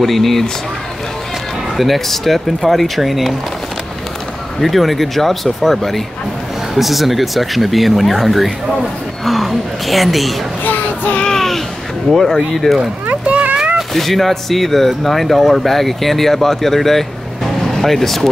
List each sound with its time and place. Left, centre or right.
0.0 s speech: centre
1.8 s speech: centre
4.6 s speech: centre
10.6 s child singing: left
11.2 s a sound: centre
12.1 s speech: centre
13.1 s a sound: right
13.9 s speech: centre